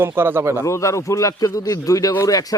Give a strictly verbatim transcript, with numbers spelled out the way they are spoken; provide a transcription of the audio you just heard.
কম করা যাবে না। রোজার উপলক্ষে যদি দুইটা গরু একসাথে।